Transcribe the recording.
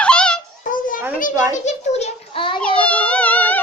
А ну спай. Привет, Туля.